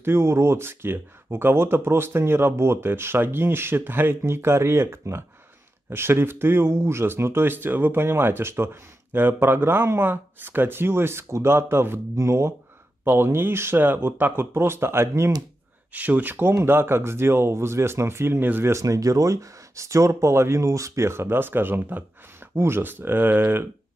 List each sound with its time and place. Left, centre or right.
0.0 s speech: right
15.9 s speech: right